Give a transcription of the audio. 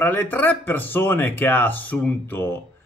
Tra le tre persone che ha assunto